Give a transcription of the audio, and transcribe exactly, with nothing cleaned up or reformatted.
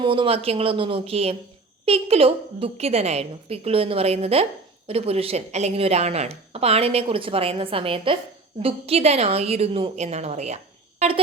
മൂന്ന് വാക്യങ്ങളൊന്ന് നോക്കിയേ. പിക്ലു ദുഃഖിതനായിരുന്നു. പിക്ലു എന്ന് പറയുന്നത് ഒരു പുരുഷൻ അല്ലെങ്കിൽ ഒരാണാണ്. അപ്പോൾ ആണിനെ കുറിച്ച് പറയുന്ന സമയത്ത് ദുഃഖിതനായിരുന്നു എന്നാണ് പറയുക. അടുത്ത.